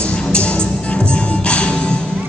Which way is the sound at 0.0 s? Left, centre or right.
Left.